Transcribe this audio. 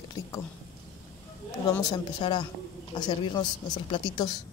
Qué rico. Pues vamos a empezar a servirnos nuestros platitos.